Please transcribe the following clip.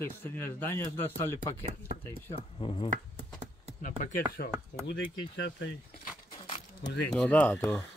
Старі здання достали пакет, та й все. Угу. На пакет що? Буде кінця та й музей. Ну да, то.